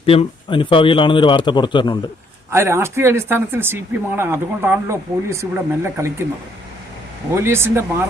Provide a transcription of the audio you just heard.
CPM അനുഭാവികളാണെന്നൊരു വാർത്ത പുറത്തു വരുന്നുണ്ട്. അത് രാഷ്ട്രീയ അടിസ്ഥാനത്തിൽ CPM ആണ്. അതുകൊണ്ടാണല്ലോ പോലീസ് ഇവിടെ മെല്ലെ കളിക്കുന്നത്. പോലീസിന്റെ